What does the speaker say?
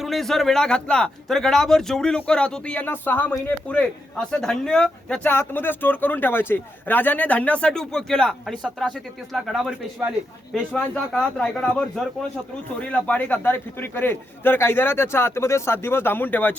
शत्रूने जर वेढा घातला तर गडावर जेवढी लोक राहत होती यांना 6 महिने पुरे असं धान्य त्याच्या आतमध्ये स्टोअर करून ठेवायचे. राजाने धान्यासाठी उपयोग केला आणि 1733 ला गडावर पेशवे आले. पेशव्यांच्या काळात रायगडावर जर कोण शत्रू चोरी, लबाडी, गद्दारी, फितुरी करेल तर कायद्याला त्याच्या आतमध्ये 7 दिवस डांबून ठेवायचे.